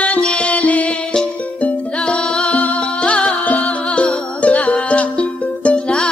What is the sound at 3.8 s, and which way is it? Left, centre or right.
Music, left.